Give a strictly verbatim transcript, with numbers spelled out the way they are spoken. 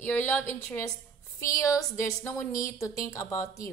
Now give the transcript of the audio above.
Your love interest feels there's no need to think about you.